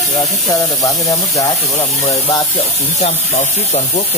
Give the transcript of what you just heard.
Thì chiếc xe đang được bán bên em mức giá chỉ có là 13.900.000, báo ship toàn quốc.